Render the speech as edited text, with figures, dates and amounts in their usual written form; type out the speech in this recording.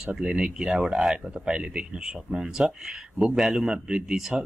नै गिरावट आएको तपाईले देख्न सक्नुहुन्छ। बुक भ्यालुमा वृद्धि छ।